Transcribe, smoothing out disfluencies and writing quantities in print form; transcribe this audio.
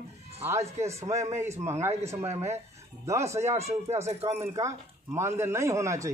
आज के समय में, इस महंगाई के समय में 10,000 से रुपया से कम इनका मानदेय नहीं होना चाहिए।